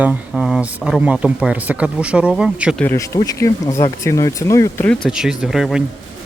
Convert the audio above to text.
З ароматом персика двошарова, 4 штучки за акційною ціною 36 гривень.